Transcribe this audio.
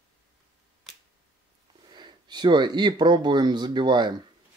Все, и пробуем, забиваем.